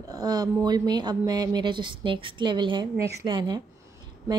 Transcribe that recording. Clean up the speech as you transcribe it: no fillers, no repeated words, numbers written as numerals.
Mould में अब मैं मेरा जो नेक्स्ट लेवल है, नेक्स्ट प्लान है, मैं।